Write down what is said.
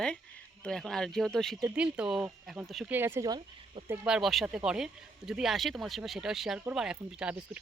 তো এখন আর যেহেতু শীতের দিন, তো এখন তো শুকিয়ে গেছে জল, প্রত্যেকবার বর্ষাতে করে। তো যদি আসি তোমার সঙ্গে সেটাও শেয়ার করবো। আর এখন চা বিস্কুট।